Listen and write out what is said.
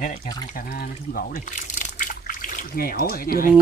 Để cho nó xuống gỗ đi. Nghe ổ rồi cả nhà.